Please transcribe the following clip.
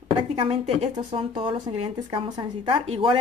Prácticamente estos son todos los ingredientes que vamos a necesitar. Igual.